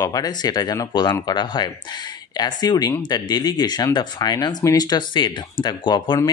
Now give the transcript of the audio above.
Coverage সেটা যেন প্রদান করা হয়। Assuring the delegation, the finance minister said the government.